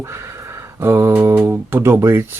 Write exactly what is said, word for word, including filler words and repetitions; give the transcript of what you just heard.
Е, подобається.